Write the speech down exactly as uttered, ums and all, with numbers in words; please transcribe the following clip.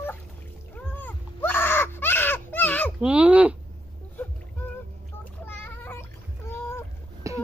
ហឹម។